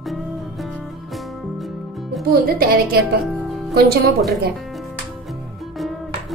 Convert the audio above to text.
உப்பு வந்து தேவைக்கேற்ப கொஞ்சமாக போட்டிருக்கேன்.